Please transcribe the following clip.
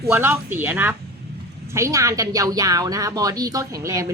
กลัวลอกเสียนะ ใช้งานกันยาวๆนะคะ body ก็แข็งแรงเป็น